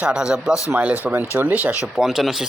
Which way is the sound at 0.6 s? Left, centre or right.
Right.